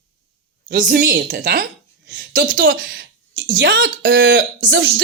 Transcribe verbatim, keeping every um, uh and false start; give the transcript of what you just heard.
Розумієте, так? Тобто, як е, завжди.